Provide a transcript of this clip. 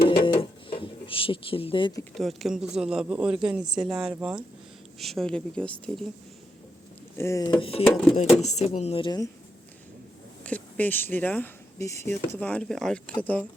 Şu şekilde dikdörtgen buzdolabı organizeler var. Şöyle bir göstereyim. Fiyatları ise bunların 45 lira bir fiyatı var ve arkada.